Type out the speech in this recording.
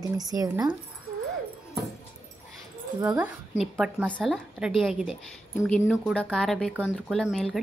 ಸೇವ್ನ. ಇವಾಗ ನಿಪ್ಪಟ್ಟು ಮಸಾಲ ರೆಡಿಯಾಗಿದೆ. ನಿಮ್ಗೆ ಇನ್ನೂ ಕೂಡ ಖಾರ ಬೇಕು ಅಂದರೂ ಕೂಡ ಮೇಲ್ಗಡೆ.